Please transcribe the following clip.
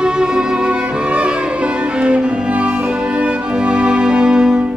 (no speech)